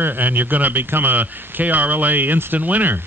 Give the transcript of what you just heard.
And you're going to become a KRLA instant winner.